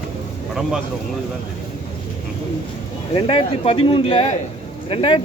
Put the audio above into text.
படம் பார்க்குற உங்களுக்கு தான் தெரியும். 2013ல்.